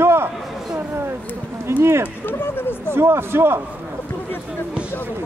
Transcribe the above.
Денис! Все, все!